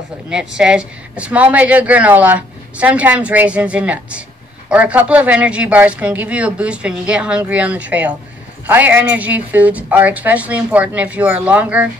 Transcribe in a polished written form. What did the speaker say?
Food, and it says a small bag of granola, sometimes raisins and nuts, or a couple of energy bars can give you a boost when you get hungry on the trail. Higher energy foods are especially important if you are longer.